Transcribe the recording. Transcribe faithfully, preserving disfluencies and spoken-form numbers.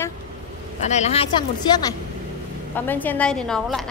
Và này là hai trăm một chiếc này. Còn bên trên đây thì nó có loại.